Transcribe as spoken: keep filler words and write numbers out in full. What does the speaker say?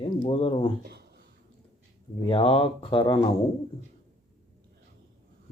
ఏం బోధరు వ్యాకరణము.